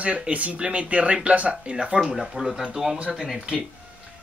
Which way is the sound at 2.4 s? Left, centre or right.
Centre.